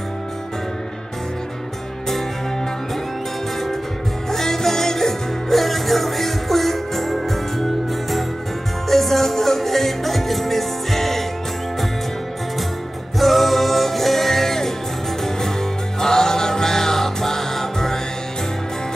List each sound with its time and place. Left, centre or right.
4.3 s music: centre
8.8 s music: centre
13.2 s music: centre
16.0 s music: centre